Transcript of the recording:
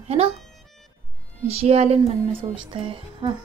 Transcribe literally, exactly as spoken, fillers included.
है ना। जियालिन मन में सोचता है, हाँ।